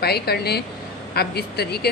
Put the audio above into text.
कर लें। आप जिस तरीके।